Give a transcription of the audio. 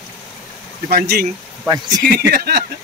Dipancing. Pancing.